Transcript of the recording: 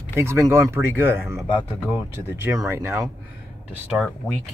Things have been going pretty good. I'm about to go to the gym right now to start week